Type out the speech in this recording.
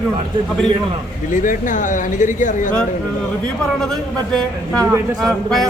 അഭിനയിക്കുന്നതാണ്. ദിലീപേട്ടനെ അനുകരിക്കാൻ അറിയാം. റിവ്യൂ പറയണത് മറ്റേ.